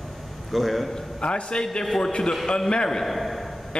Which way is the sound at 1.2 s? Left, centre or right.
Left.